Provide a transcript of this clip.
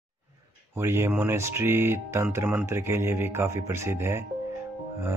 और ये मोनेस्ट्री तंत्र मंत्र के लिए भी काफ़ी प्रसिद्ध है।